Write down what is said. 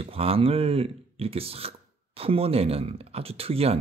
광을 이렇게 싹 품어내는 아주 특이한.